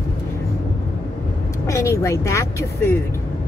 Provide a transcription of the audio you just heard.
Anyway, back to food.